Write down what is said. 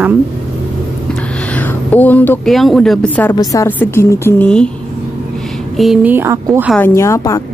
Untuk yang udah besar-besar segini-gini, ini aku hanya pakai.